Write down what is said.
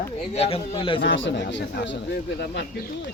দেখেন তুলে না, আসে নাই, আসে নাই, আসে নাই।